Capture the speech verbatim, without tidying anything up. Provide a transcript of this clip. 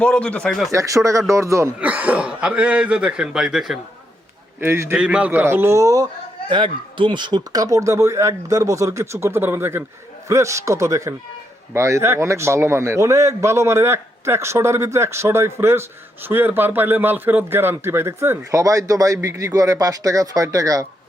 বড় দুইটা সাইজ আছে। একশো টাকা ডর্জন। আর এই যে দেখেন ভাই, দেখেন। এইচডি। এই মালটা হলো একদম সুট কাপড় দেবো, এক দেড় বছর কিচ্ছু করতে পারবেন। দেখেন ফ্রেশ কত, দেখেন। ভাই, এটা অনেক ভালো মানের। অনেক ভালো মানের, এক একশোটার ভিতরে একশোটাই ফ্রেশ। শুয়ের পার পাইলে মাল ফেরত গ্যারান্টি ভাই, দেখছেন? সবাই তো ভাই বিক্রি করে পাঁচ টাকা, ছয় টাকা।